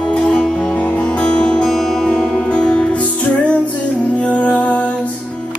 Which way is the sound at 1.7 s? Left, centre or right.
Centre.